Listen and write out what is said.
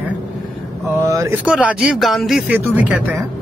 और इसको राजीव गांधी सेतु भी कहते हैं।